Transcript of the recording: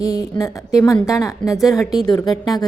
ते म्हणताना नजर हटी दुर्घटना.